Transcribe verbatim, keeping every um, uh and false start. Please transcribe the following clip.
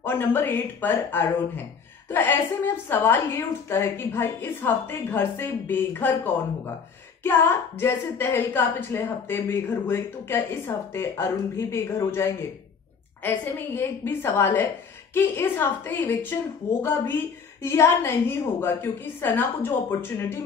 और number eight पर अरुण है। तो ऐसे में अब सवाल ये उठता है कि भाई इस हफ्ते घर से बेघर कौन होगा? क्या जैसे तहलका पिछले हफ्ते बेघर हुए तो क्या इस हफ्ते अरुण भी बेघर हो जाएंगे? ऐसे में ये भी सवाल है कि इस हफ्ते इविक्शन होगा भी या नहीं होगा, क्योंकि सना को जो अपॉर्चुनिटी।